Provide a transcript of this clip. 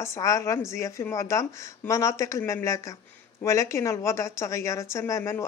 أسعار رمزية في معظم مناطق المملكة، ولكن الوضع تغير تماما.